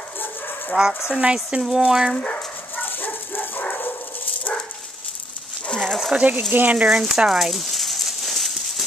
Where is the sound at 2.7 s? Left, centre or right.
Left.